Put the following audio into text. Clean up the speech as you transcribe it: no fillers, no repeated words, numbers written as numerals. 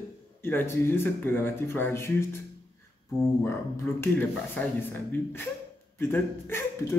Il a utilisé ce préservatif-là juste pour bloquer le passage de sa bite. Peut-être.